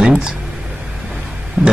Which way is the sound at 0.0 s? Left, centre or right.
Centre.